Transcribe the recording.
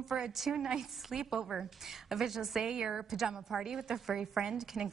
For a two-night sleepover. Officials say your pajama party with a furry friend can